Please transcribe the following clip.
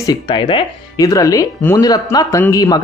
ಸಿಗ್ತಾ ಇದೆ. ಇದರಲ್ಲಿ ಮುನಿರತ್ನ ತಂಗಿ ಮಗ.